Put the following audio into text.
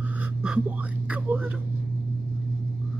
Oh my god.